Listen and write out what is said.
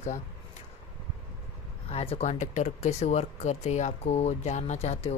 का as a contractor कैसे work करते हैं आपको जानना चाहते हो।